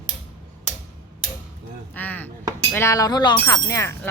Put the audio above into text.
เวลาเราทดลองขับเนี่ย